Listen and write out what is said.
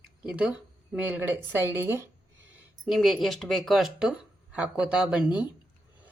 ಇದು ಮೇಲ್ಗಡೆ ಸೈಡಿಗೆ ನಿಮಗೆ ಎಷ್ಟು ಬೇಕೋ ಅಷ್ಟು ಹಾಕೋತಾ ಬನ್ನಿ.